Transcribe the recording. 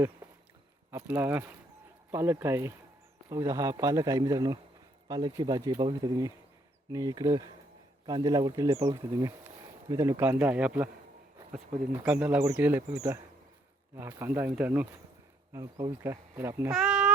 आपला पालक आहे, पाहू शकता, हा पालक आहे मित्रांनो, पालकची भाजी आहे, पाहू शकता तुम्ही. आणि इकडं कांदे लागवड केलेले आहे, पाहू शकता तुम्ही मित्रांनो. कांदा आहे आपला, अशा पद्धतीने कांदा लागवड केलेला आहे, पाहू शकता. हा कांदा आहे मित्रांनो, पाहू शकता. तर आपण.